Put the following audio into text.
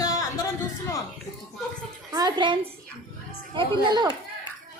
అందరం చూస్తున్నాం. Hi friends, ఏ పిల్లలు.